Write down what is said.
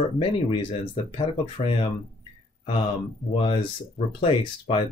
Many reasons, the pedicled tram was replaced by